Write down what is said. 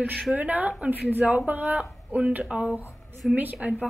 Schöner und viel sauberer und auch für mich einfach.